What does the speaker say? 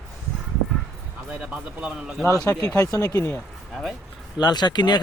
লাল শাক কি খাইছো নাকি নিয়ে? হ্যাঁ ভাই। লাল শাক কি নিয়ে?